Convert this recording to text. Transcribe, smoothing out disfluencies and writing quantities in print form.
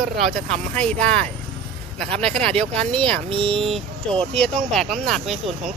เราจะทำให้ได้ นะครับในขณะเดียวกันเนี่ยมีโจทย์ที่จะต้องแบกน้ำหนักในส่วนของ